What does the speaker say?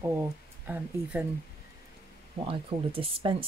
or even what I call a dispenser.